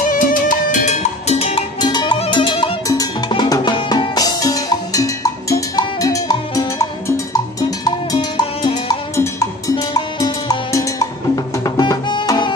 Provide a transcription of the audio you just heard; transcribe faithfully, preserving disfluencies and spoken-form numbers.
(no speech)